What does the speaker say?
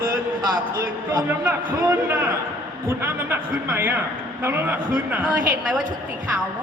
ขึ้นค่ะขึ้น ดูน้ำหนักขึ้นน่ะ คุณอ้ำน้ำหนักขึ้นไหมอ่ะน้ำหนักขึ้นน่ะ เธอเห็นไหมว่าชุดสีขาว